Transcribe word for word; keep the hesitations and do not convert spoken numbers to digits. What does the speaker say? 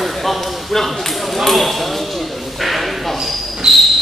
Vamos, una más. Vamos. Vamos.